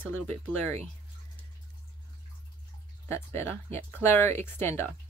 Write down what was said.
It's a little bit blurry. That's better. Yep, Claro Xtender.